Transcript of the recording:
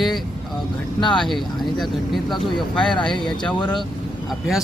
घटना आहे आणि त्या घटनेतला जो FIR आहे याच्यावर अभ्यास.